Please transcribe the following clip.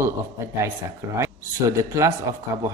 Of a disaccharide. So the class of carbohydrate.